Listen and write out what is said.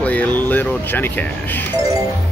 Play a little Johnny Cash.